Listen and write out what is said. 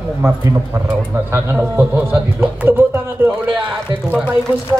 Ma pinomparna on na sanga na umbotosa di luat. Tepuk tangan dulu. Mauliate Tuhan. Bapak Ibu sekalian.